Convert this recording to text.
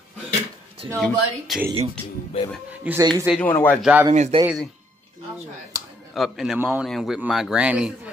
To Nobody. To YouTube, baby. You said you want to watch Driving Miss Daisy? I'll try. Up in the morning with my granny.